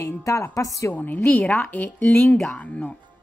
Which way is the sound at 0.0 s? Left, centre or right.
Left.